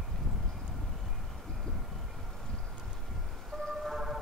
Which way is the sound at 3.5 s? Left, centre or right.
Centre.